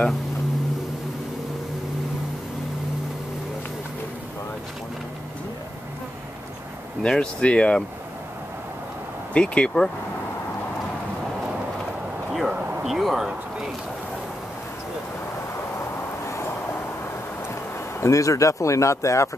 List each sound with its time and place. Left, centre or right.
7.0 s speech: centre
9.3 s speech: centre
12.3 s a sound: centre
18.0 s speech: left